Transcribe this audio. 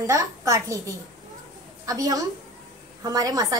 काट ली थी। अभी हम हमारे मसाले।